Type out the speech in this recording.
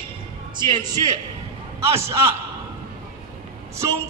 减去22，中。